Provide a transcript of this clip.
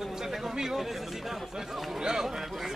Conmigo.